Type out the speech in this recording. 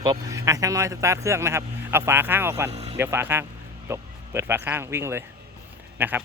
ครบอ่ะช่างน้อยสตาร์ทเครื่องนะครับ เอาฝาข้างออกก่อน เดี๋ยวฝาข้างตก เปิดฝาข้างวิ่งเลย นะครับ